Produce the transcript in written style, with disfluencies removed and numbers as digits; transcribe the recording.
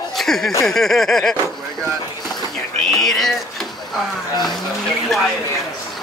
You need it.